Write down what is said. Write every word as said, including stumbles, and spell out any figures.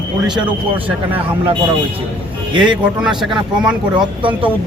পুলিশের উপর সেখানে হামলা করা হয়েছে। এই ঘটনা সেখানে প্রমাণ করে অত্যন্ত।